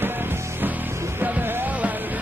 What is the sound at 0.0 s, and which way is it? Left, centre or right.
Music, right.